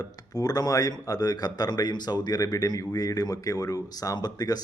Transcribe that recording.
പൂർണ്ണമായും അത് ഖത്തറിൻ്റെയും സൗദി അറേബ്യയുടെയും UAEയുടെയും ഒക്കെ ഒരു സാമ്പത്തിക